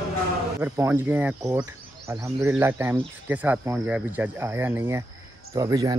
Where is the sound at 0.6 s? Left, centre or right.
Centre.